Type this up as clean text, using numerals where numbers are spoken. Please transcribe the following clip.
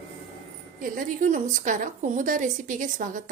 ಎಲ್ಲರಿಗೂ ನಮಸ್ಕಾರ. ಕುಮುದ ರೆಸಿಪಿಗೆ ಸ್ವಾಗತ.